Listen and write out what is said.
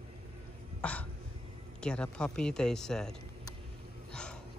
Get a puppy, they said.